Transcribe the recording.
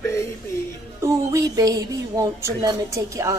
Baby. Ooh wee baby, won't you let me take you on?